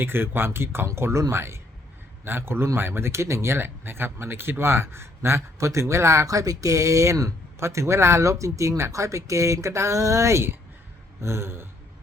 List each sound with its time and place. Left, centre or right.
0.0 s speech: right